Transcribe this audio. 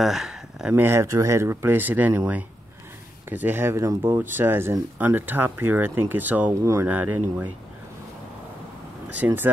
I may have to replace it anyway, because they have it on both sides, and on the top here I think it's all worn out anyway. Since